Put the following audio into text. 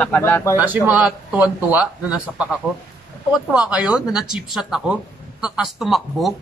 Kalat. Tapos yung mga tuwan-tuwa na nasapak ako, tuwan-tuwa kayo na na-cheap shot ako, tapos tumakbo.